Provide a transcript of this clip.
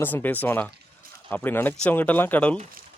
மனுஷன் பேசுவானா அப்படி நினச்சவங்ககிட்டலாம் கடவுள்.